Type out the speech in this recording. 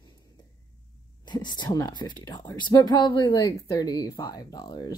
Still not $50, but probably like $35.